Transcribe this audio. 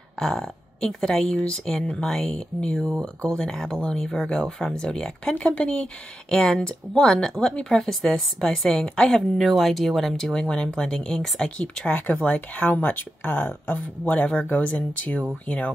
ink that I use in my new Golden Abalone Virgo from Zodiac Pen Company. And one, let me preface this by saying I have no idea what I'm doing when I'm blending inks. I keep track of like how much of whatever goes into, you know,